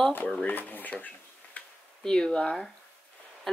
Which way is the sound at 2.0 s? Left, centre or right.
Centre.